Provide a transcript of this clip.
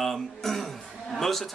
Most of the